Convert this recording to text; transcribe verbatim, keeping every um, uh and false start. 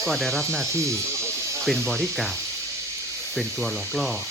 ก็ได้รับหน้าที่ เป็นบอดี้การ์ด เป็นตัวหลอกล่อ